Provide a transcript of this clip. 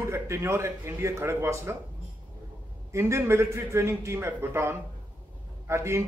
A tenure at NDA Khadakwasla, Indian military training team at Bhutan, at the